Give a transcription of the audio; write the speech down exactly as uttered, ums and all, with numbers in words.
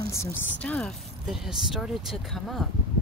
Some stuff that has started to come up.